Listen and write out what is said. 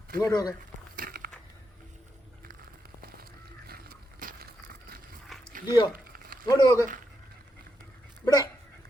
ഇങ്ങോട്ട് നോക്ക്. ലിയോ, ഇങ്ങോട്ട് നോക്ക്. ഇവിടെ.